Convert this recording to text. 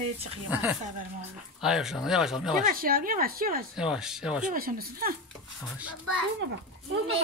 Çıkıyor bak benim oğlum. Hayır şu an yavaş oğlum yavaş. Yavaş ya yavaş yavaş. Yavaş yavaş. Yavaş anasını ha. Yavaş. Vurma bak. Vurma.